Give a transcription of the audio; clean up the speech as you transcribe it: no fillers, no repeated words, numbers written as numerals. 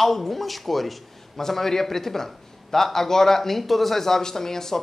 algumas cores, mas a maioria é preto e branco, tá? Agora, nem todas as aves também é só